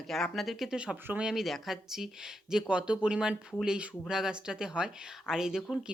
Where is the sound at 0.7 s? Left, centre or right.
Centre.